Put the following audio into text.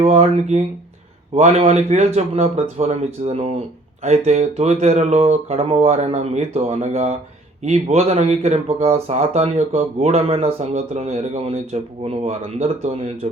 వానికి వాని వాని క్రియల చొప్పున ప్రతిఫలం ఇచ్చెదను. అయితే తుయతైరలో కడమవారైన మీతో, అనగా ఈ బోధన అంగీకరింపక సాతాను యొక్క గూఢమైన సంగతులను ఎరగమని చెప్పుకొను వారందరితో నేను.